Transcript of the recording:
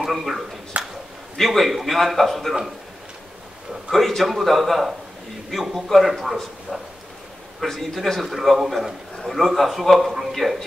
부른 걸로 되어 있습니다. 미국의 유명한 가수들은 거의 전부 다가 이 미국 국가를 불렀습니다. 그래서 인터넷에 들어가 보면은 어느 가수가 부른 게.